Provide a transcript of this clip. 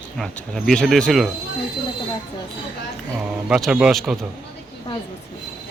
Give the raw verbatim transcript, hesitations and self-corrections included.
আচ্ছা আচ্ছা, বিয়ে শাদী হয়েছিল? হয়েছিল, একটা বাচ্চা আছে। ও, বাচ্চার বয়স কত? পাঁচ বছর।